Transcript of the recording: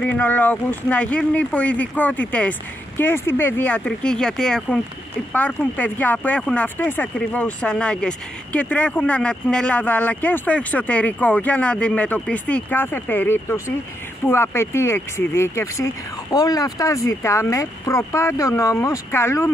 Ωτορινολόγους, να γίνουν υποειδικότητες και στην παιδιατρική, γιατί υπάρχουν παιδιά που έχουν αυτές ακριβώς τις ανάγκες και τρέχουν ανά την Ελλάδα αλλά και στο εξωτερικό για να αντιμετωπιστεί κάθε περίπτωση που απαιτεί εξειδίκευση. Όλα αυτά ζητάμε. Προπάντων όμως καλούμε.